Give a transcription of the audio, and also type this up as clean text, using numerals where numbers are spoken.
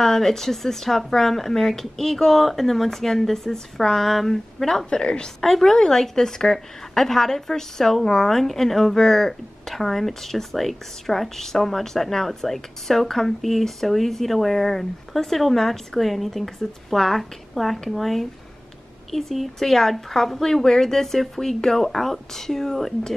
It's just this top from American Eagle, and then once again, this is from Urban Outfitters. I really like this skirt. I've had it for so long, and over time it's just like stretched so much that now it's like so comfy, so easy to wear, and plus it'll match basically anything because it's black, black and white. Easy. So yeah, I'd probably wear this if we go out to